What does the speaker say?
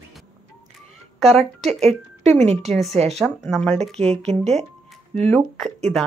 Correct 8 മിനിറ്റിന് ശേഷം നമ്മളുടെ കേക്കിന്റെ ലുക്ക് ഇതാണ്.